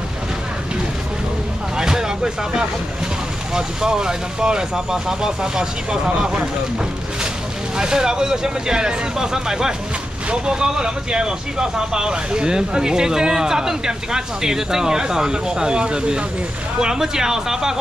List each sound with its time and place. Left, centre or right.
1.8 s vehicle: centre
3.5 s speech: centre
7.7 s speech: centre